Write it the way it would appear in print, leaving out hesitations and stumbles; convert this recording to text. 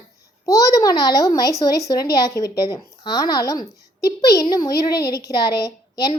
போதுமான அளவு மைசூரை சுரண்டியாகிவிட்டது. ஆனாலும் திப்பு இன்னும் உயிருடன் இருக்கிறாரே.